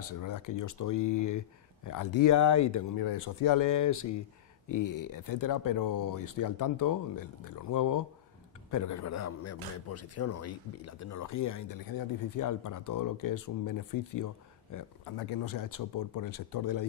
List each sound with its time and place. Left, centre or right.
0.2 s speech: left
15.4 s speech: left